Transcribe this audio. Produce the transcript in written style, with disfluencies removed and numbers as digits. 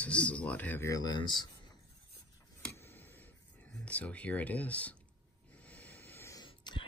This is a lot heavier lens. So here it is.